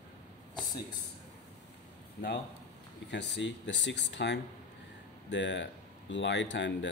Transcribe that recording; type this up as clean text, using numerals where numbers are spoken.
6. Now you can see the 6th time the light and